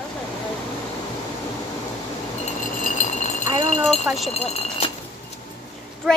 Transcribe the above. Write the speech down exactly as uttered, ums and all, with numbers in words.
I don't know if I should like.